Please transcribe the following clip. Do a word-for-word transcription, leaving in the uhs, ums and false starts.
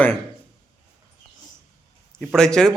ఇప్పుడు అవి చెడిపో.